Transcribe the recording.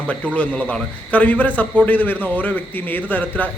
പറ്റുള്ളൂ എന്നുള്ളതാണ്. കാരണം ഇവരെ സപ്പോർട്ട് ചെയ്ത് വരുന്ന ഓരോ വ്യക്തിയും ഏത് തരത്തിൽ